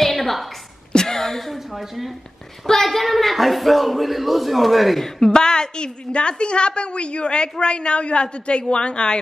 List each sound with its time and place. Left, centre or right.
0.0 s a sound: centre
0.9 s speech: centre
2.6 s a woman's voice: centre
5.0 s a woman's voice: left